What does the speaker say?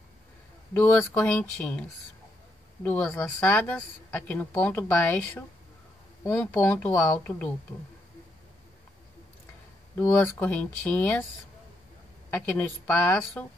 Duas correntinhas, duas laçadas aqui no ponto baixo, um ponto alto duplo, duas correntinhas aqui no espaço,